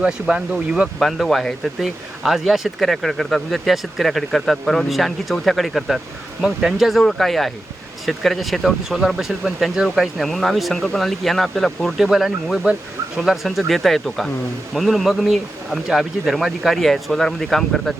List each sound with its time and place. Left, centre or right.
0.0 s speech: centre
0.9 s speech: centre